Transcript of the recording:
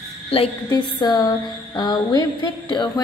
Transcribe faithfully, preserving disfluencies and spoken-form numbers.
Like this uh, uh, wave vector.